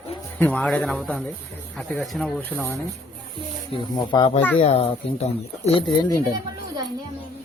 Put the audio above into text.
మావిడైతే నవ్వుతుంది, అట్టుగా వచ్చినా కూర్చున్నామని. ఇక మా పాప అయితే తింటుంది. ఏంటి, ఏం తింటాను?